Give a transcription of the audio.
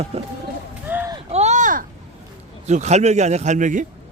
어! 저 갈매기 아니야, 갈매기?